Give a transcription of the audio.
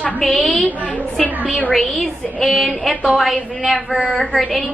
Siya kay Simply Raise. And ito, I've never heard anyone